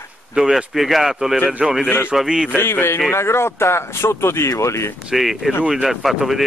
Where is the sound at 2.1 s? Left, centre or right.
Centre.